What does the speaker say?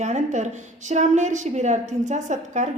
यानंतर श्रामणेर शिबिरार्थींचा सत्कार.